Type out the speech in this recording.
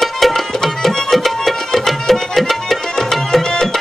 (no speech)